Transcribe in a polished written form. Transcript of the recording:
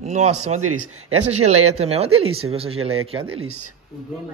Nossa, é uma delícia. Essa geleia também é uma delícia, viu? Essa geleia aqui é uma delícia.